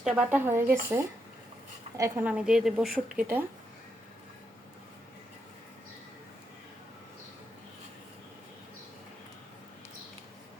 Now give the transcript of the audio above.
বাটা হয়ে গেছে, এখন আমি দিয়ে দেবো শুটকিটা।